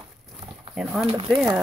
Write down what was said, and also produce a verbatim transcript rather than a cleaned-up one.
And on the bed,